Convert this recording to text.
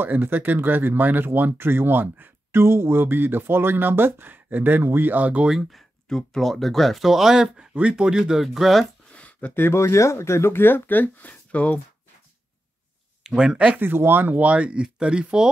And the second graph is minus 1, 3, 1. 2 will be the following numbers, and then we are going to plot the graph. So I have reproduced the graph, the table here. Okay, look here. Okay, so when x is 1, y is 34.